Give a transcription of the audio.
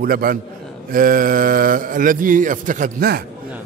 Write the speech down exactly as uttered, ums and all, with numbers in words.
لبن آه الذي افتقدناه.